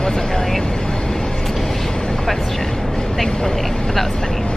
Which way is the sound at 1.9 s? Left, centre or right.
Centre.